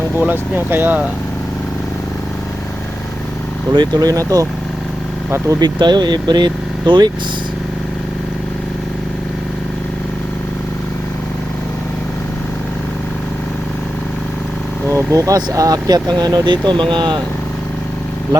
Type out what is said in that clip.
Bulas niya, kaya tuloy-tuloy na to. Patubig tayo every 2 weeks. So bukas aakyat ang ano dito, mga.